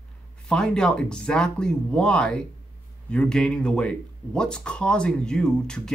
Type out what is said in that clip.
Find out exactly why you're gaining the weight. What's causing you to